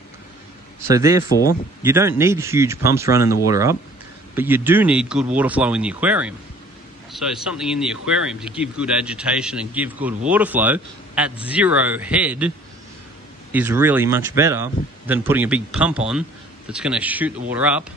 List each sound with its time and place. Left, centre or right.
0.7 s speech: centre